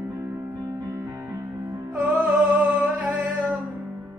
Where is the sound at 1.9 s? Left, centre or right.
Right.